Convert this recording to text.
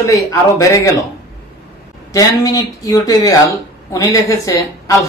আরো বেড়ে গেল। 10 মিনিট টিউটোরিয়াল উনি লিখেছে,